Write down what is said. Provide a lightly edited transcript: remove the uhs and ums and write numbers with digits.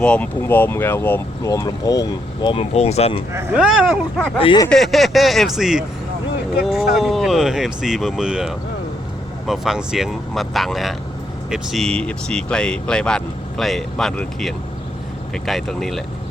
วอร์ม พุงวอร์มไง วอร์มลำโพง วอร์มลำโพงสั้น FC โอ้ FC มือ มาฟังเสียงมาตังนะฮะ FC ใกล้บ้าน ใกล้บ้านเรือนเคียง ใกล้ๆ ตรงนี้แหละ